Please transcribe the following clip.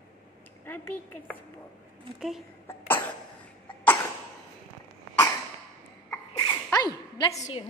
I pick it small. Okay. Ay, bless you.